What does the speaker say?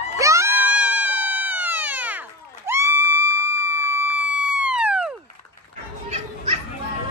Yeah!